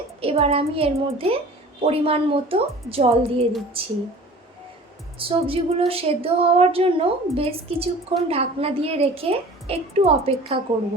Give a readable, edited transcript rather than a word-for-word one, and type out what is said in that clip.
এবার আমি এর মধ্যে পরিমাণ মতো জল দিয়ে দিচ্ছি। সবজিগুলো সেদ্ধ হওয়ার জন্য বেশ কিছুক্ষণ ঢাকনা দিয়ে রেখে একটু অপেক্ষা করব।